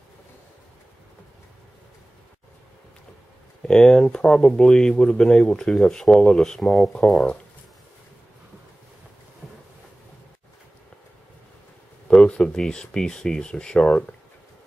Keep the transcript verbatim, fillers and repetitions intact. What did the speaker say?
And probably would have been able to have swallowed a small car. Both of these species of shark.